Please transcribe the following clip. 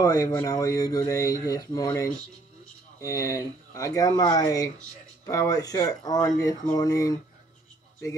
Hello everyone, how are you today this morning? And I got my pirate shirt on this morning.